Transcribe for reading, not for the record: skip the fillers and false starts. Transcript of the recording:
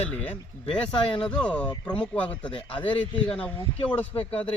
ಅಲ್ಲಿ ಬೇಸಾಯ ಅನ್ನೋದು ಪ್ರಮುಖವಾಗುತ್ತದೆ. ಅದೇ ರೀತಿ ಈಗ ನಾವು ಉಕ್ಕೆ ಓಡಿಸ್ಬೇಕಾದ್ರೆ.